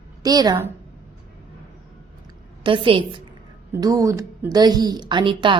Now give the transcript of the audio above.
13. तसेच दूध, दही आणि ताक.